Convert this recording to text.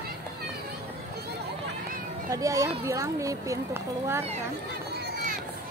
Tadi ayah bilang di pintu keluar kan.